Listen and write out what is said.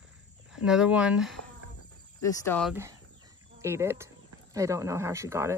Another one, this dog ate it. I don't know how she got it.